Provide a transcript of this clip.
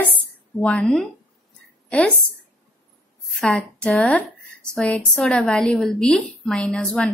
1 is factor. So x ஓட value will be minus 1.